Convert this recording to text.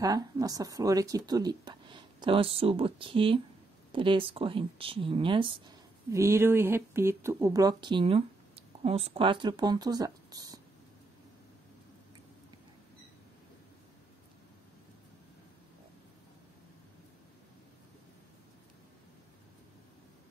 Tá? Nossa flor aqui, tulipa. Então, eu subo aqui 3 correntinhas, viro e repito o bloquinho com os 4 pontos altos.